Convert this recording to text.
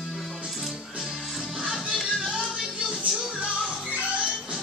I've been loving you too long.